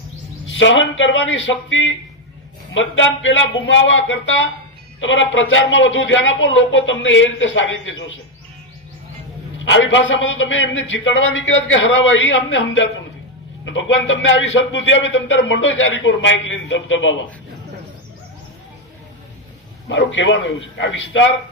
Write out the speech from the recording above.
સહન કરવાની શક્તિ મતદાન પેલા ગુમાવવા કરતા તમારા પ્રચારમાં વધુ ધ્યાન આપો, લોકો તમને એ રીતે સારી રીતે જોશે. આવી ભાષામાં તો તમે એમને જીતાડવા નીકળ્યા કે હરાવવા એ અમને સમજાતું નથી. ભગવાન તમને આવી સદબુદ્ધિ આપે, તમે તારે મંડો ચારીકોર માઇક લઈને ધબધબાવા. મારું કહેવાનું એવું છે કે આ વિસ્તાર.